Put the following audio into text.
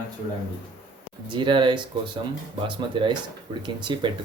చూడండి. జీరా రైస్ కోసం బాస్మతి రైస్ ఉడికించి పెట్టు.